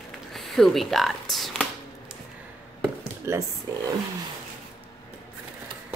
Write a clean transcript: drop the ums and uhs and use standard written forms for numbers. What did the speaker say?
Who we got? Let's see.